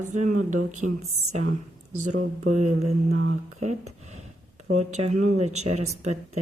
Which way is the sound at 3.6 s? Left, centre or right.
Right.